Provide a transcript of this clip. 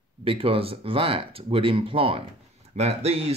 Because that would imply that these